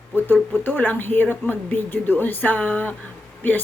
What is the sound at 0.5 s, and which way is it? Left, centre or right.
A woman's voice, left.